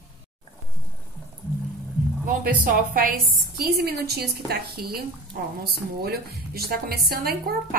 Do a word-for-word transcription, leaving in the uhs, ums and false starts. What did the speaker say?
Bom, pessoal, faz quinze minutinhos que tá aqui, ó, o nosso molho, e já tá começando a encorpar.